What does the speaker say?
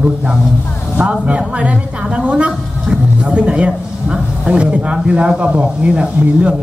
รุ่นดัง เบาเสียงหน่อยได้ไหมจ๋าทางนู้นนะ ทางไหนอ่ะ ทางไหน งานที่แล้วก็บอกนี่แหละมีเรื่อง